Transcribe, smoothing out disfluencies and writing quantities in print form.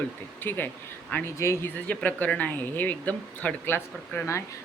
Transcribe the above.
बोलते, ठीक आहे. आणि जे हिचं जे प्रकरण आहे हे एकदम थर्ड क्लास प्रकरण आहे.